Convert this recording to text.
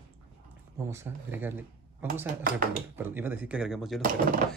Vamos a agregarle, vamos a revolver, perdón, iba a decir que agregamos hielo, pero no.